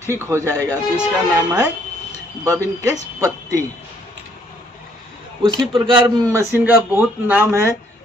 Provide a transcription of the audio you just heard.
ठीक हो जाएगा। तो इसका नाम है बबिन केस पत्ती। उसी प्रकार मशीन का बहुत नाम है।